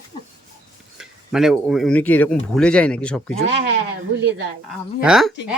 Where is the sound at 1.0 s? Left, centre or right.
Centre.